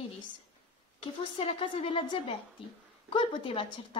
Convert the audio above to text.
Iris. Che fosse la casa della zia Betty. Come poteva accertarlo?